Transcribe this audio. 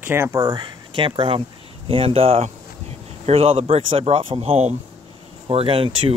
Campground, and here's all the bricks I brought from home. We're going to